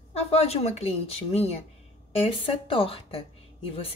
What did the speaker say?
Avó de uma cliente minha, essa torta. E você